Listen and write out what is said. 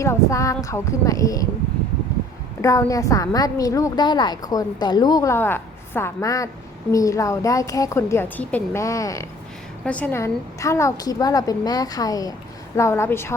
เราสร้างเขาขึ้นมาเอง เราเนี่ยสามารถมีลูกได้หลายคน แต่ลูกเราอะสามารถมีเราได้แค่คนเดียวที่เป็นแม่ เพราะฉะนั้นถ้าเราคิดว่าเราเป็นแม่ใคร เรารับผิดชอบ